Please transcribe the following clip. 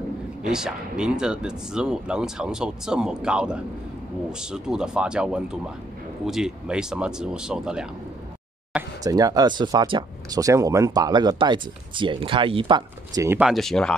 你想，您这的植物能承受这么高的50度的发酵温度吗？我估计没什么植物受得了。怎样二次发酵？首先，我们把那个袋子剪开一半，剪一半就行了哈。